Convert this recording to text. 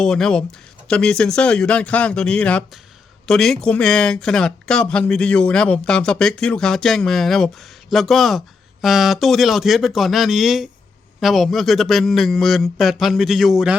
นะครับผมจะมีเซ็นเซอร์อยู่ด้านข้างตัวนี้นะครับ ตัวนี้คุมแอร์ขนาด 9,000 BTU นะครับผมตามสเปคที่ลูกค้าแจ้งมานะครับผมแล้วก็ ตู้ที่เรา test ไปก่อนหน้านี้ นะครับผมก็คือจะเป็น 18,000 BTU นะ